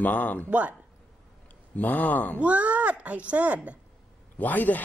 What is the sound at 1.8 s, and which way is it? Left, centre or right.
Speech, left.